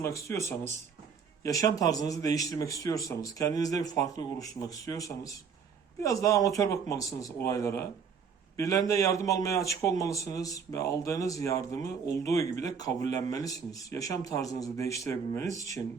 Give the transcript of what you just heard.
İstiyorsanız, yaşam tarzınızı değiştirmek istiyorsanız, kendinizde bir farklılık oluşturmak istiyorsanız biraz daha amatör bakmalısınız olaylara. Birilerinden yardım almaya açık olmalısınız ve aldığınız yardımı olduğu gibi de kabullenmelisiniz. Yaşam tarzınızı değiştirebilmeniz için.